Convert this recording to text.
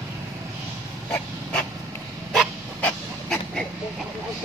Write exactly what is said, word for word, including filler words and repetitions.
(no speech)